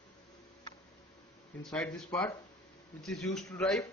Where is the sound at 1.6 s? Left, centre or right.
Centre.